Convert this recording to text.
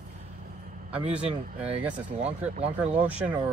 I'm using, I guess it's Lunker lotion or